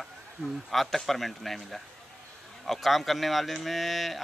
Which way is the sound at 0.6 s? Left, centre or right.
Centre.